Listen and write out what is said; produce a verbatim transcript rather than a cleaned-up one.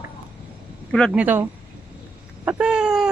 Tulad nito. At uh,